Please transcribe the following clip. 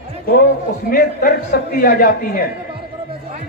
तो उसमें तर्क शक्ति आ जाती है।